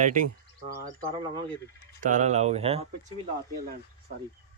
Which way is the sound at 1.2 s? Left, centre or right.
Centre.